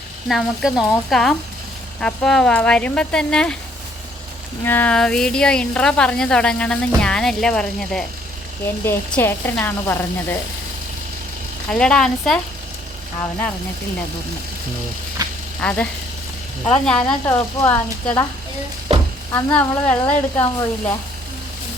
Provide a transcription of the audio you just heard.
നമുക്ക് നോക്കാം. അപ്പോൾ വരുമ്പോൾ തന്നെ വീഡിയോ ഇൻട്രോ പറഞ്ഞു തുടങ്ങണമെന്ന് ഞാനല്ല പറഞ്ഞത്, എന്റെ ചേട്ടനാണ് പറഞ്ഞത്. അല്ലടാ അനസേ, അവനറിഞ്ഞിട്ടില്ല അതൊന്നും. അത് എടാ, ഞാനാ ടോപ്പ് വാങ്ങിച്ചടാ. അന്ന് നമ്മൾ വെള്ളം എടുക്കാൻ പോയില്ലേ?